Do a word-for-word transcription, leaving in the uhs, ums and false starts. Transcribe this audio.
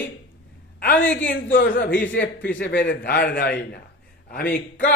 আমি কিন্তু ওসব হিসেব ফিসেবের ধার ধারি না। আমি।